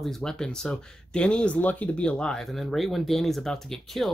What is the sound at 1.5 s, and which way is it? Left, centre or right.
Speech, left.